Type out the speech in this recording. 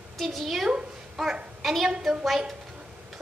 Did you or any of the white